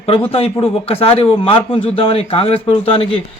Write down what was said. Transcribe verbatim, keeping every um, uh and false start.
ప్రభుత్వం ఇప్పుడు ఒక్కసారి ఓ మార్పును చూద్దామని కాంగ్రెస్ ప్రభుత్వానికి.